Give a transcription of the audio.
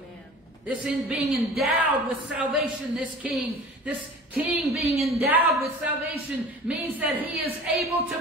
This in being endowed with salvation, this king being endowed with salvation means that he is able to